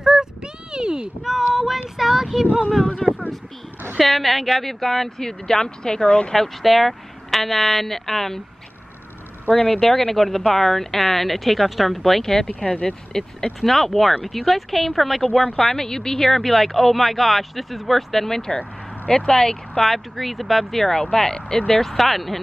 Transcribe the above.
First bee! No, when Stella came home, it was her first bee. Sam and Gabby have gone to the dump to take our old couch there, and then they're gonna go to the barn and take off Storm's blanket because it's not warm. If you guys came from like a warm climate, you'd be here and be like, oh my gosh, this is worse than winter. It's like 5 degrees above zero, but there's sun and